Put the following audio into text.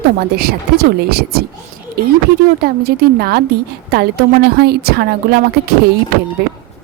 তোমাদের সাথে চলে এসেছি। এই ভিডিওটা আমি যদি না দিই তাহলে তো মনে হয় এই ছানাগুলো আমাকে খেয়েই ফেলবে।